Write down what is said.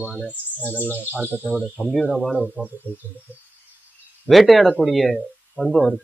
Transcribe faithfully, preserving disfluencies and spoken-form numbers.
நல்ல பார்க்கத்தோட கம்பீரமான ஒரு தோற்றத்தை கொண்டது. வேட்டையாடக்கூடிய பண்பு அவருக்கு.